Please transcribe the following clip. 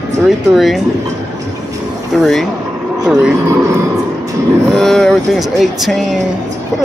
3, 3, 3, 3. Everything's 18. Put